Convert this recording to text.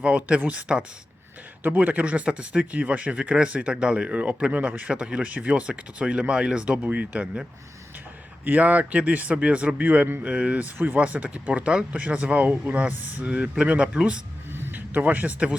TW Stats. To były takie różne statystyki, właśnie wykresy i tak dalej, o plemionach, o światach, ilości wiosek, kto co ile ma, ile zdobył i ten, nie? I ja kiedyś sobie zrobiłem swój własny taki portal, to się nazywało u nas Plemiona Plus. To właśnie z TW.